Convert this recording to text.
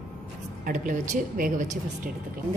அடுப்பில் வச்சு வேக வச்சு ஃபஸ்ட்டு எடுத்துக்கலாம்.